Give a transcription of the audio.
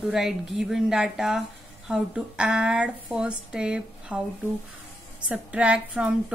To write given data, how to add first step, how to subtract from.